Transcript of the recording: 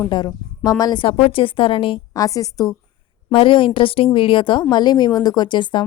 ఉంటారు. మమ్మల్ని సపోర్ట్ చేస్తారని ఆశిస్తూ మరియు ఇంట్రెస్టింగ్ వీడియోతో మళ్ళీ మీ ముందుకు వచ్చేస్తాం.